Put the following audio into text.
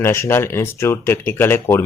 National institute টেকনিক্যালে কর্মী।